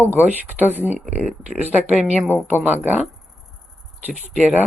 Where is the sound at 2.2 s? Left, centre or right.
Right.